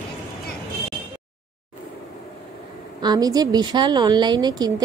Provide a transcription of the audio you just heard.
আমি যে বিশাল অনলাইনে কিনতে